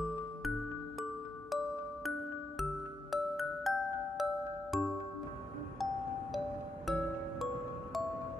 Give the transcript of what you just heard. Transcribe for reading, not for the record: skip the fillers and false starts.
(no speech)